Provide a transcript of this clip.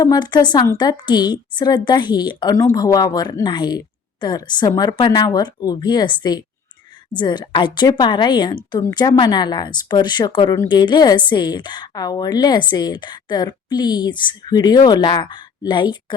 समर्थ सांगतात की श्रद्धा ही अनुभवावर नाही, तर समर्पणावर उभी असते. जर आजचे पारायण तुमच्या मनाला स्पर्श करून गेले असेल, आवडले असेल, तर प्लीज व्हिडिओला लाईक.